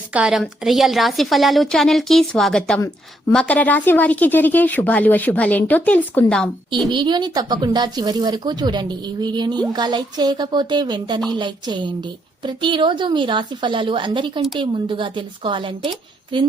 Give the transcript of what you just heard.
నమస్కారం. రియల్ రాశి ఫలాలు ఛానల్ కి స్వాగతం. మకర రాశి వారికి జరిగే శుభాలు అశుభాలేంటో తెలుసుకుందాం. ఈ వీడియోని తప్పకుండా చివరి వరకు చూడండి. ఈ వీడియోని ఇంకా లైక్ చేయకపోతే వెంటనే లైక్ చేయండి. ప్రతిరోజు మీ రాశి ఫలాలు అందరికంటే ముందుగా తెలుసుకోవాలంటే క్రింద